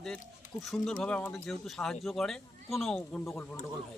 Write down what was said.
খুব সুন্দরভাবে আমাদের যেহেতু সাহায্য করে, কোনো গণ্ডগোল ফন্ডগোল হয়।